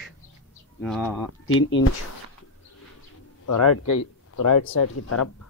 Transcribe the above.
3 inch right side की तरफ।